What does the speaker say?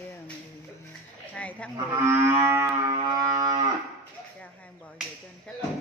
2 tháng 10 giao hai con bò về cho anh khách.